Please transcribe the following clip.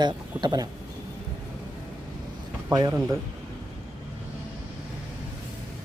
കുട്ടപ്പന. പയറുണ്ട്.